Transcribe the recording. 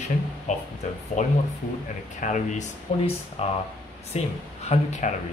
Of the volume of the food and the calories. All these are same, 100 calories.